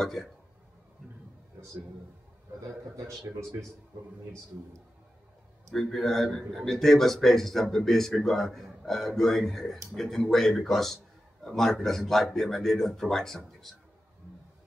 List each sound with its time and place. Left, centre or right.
0.0 s speech: centre
3.0 s a man's voice: right
5.7 s speech: centre